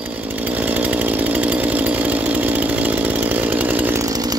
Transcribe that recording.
(no speech)